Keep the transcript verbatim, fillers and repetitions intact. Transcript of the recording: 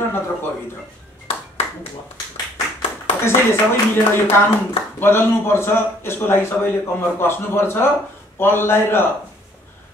नत्र खोरभित्र। त्यसैले सबै मिलेर यो कानुन बदल्नुपर्छ। यसको लागि सबैले कम्मर कस्नुपर्छ। पललाई र।